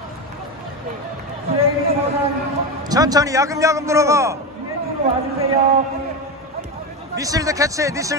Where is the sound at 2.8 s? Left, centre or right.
Centre.